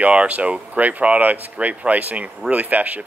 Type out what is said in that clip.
So great products, great pricing, really fast shipping.